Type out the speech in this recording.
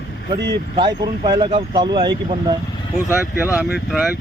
कधी ट्राय करून पाहिलं का, चालू आहे की बंद आहे? हो साहेब, केला आम्ही ट्रायल.